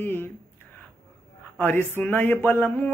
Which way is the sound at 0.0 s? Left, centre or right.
Left.